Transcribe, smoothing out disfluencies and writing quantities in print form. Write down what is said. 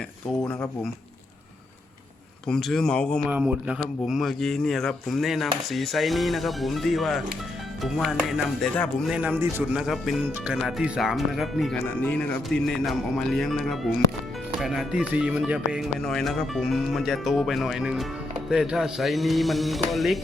โตนะครับผม ผมซื้อเหมาเข้ามาหมดนะครับ ผมเมื่อกี้เนี่ยครับผมแนะนำสีไซส์นี้นะครับ ผมที่ว่า ผมว่าแนะนำแต่ถ้าผมแนะนำที่สุดนะครับ เป็นขนาดที่3นะครับ นี่ขนาดนี้นะครับที่แนะนำเอามาเลี้ยงนะครับ ผมขนาดที่4มันจะแพงไปหน่อยนะครับ ผมมันจะโตไปหน่อยนึงแต่ถ้าไซส์นี้มันก็เล็ก